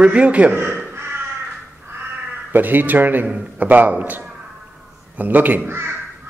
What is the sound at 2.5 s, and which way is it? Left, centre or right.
Speech, right.